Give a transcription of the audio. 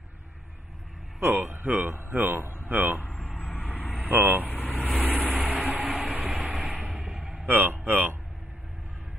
Ja. Ja.